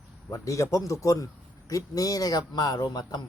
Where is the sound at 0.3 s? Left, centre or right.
Left.